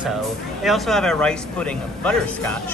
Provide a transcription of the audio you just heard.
So they also have a rice pudding butterscotch.